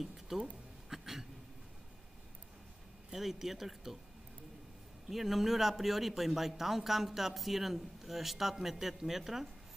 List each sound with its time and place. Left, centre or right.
0.3 s speech: centre
0.8 s a sound: centre
3.1 s speech: centre
5.1 s speech: centre